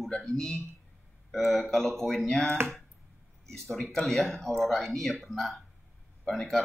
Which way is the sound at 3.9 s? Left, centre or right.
Centre.